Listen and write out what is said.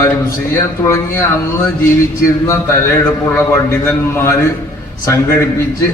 മുസ്ലിയാർ തുടങ്ങിയ അന്ന് ജീവിച്ചിരുന്ന തലയെടുപ്പുള്ള പണ്ഡിതന്മാർ സംഘടിപ്പിച്ച്.